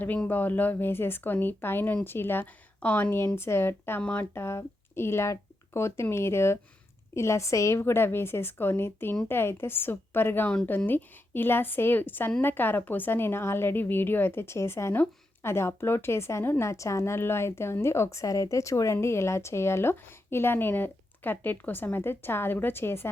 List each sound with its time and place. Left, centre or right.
0.3 s a woman's voice: left
4.0 s speech: left
4.4 s a woman's voice: left